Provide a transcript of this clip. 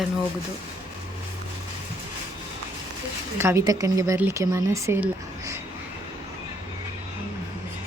ಹೋಗುದು. ಕವಿತಕ್ಕನಿಗೆ ಬರಲಿಕ್ಕೆ ಮನಸ್ಸೇ ಇಲ್ಲ.